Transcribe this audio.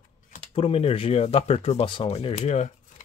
Por uma energia da perturbação, energia.